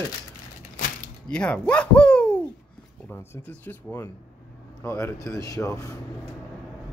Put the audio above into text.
Yeah, woohoo! Hold on, since it's just one, I'll add it to the shelf.